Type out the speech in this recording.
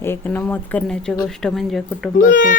एक नमूद करण्याची गोष्ट म्हणजे कुटुंबातील.